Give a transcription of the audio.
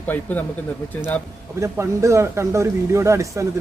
Pipe നമുക്ക് നിർമ്മിച്ചതിന്. അപ്പോൾ ഞാൻ പണ്ട് കണ്ട ഒരു വീഡിയോയുടെ അടിസ്ഥാനത്തിൽ.